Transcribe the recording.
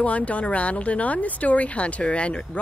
I'm Donna Arnold and I'm the story hunter, and